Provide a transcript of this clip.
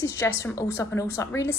This is Jess from Allsopp and Allsopp Real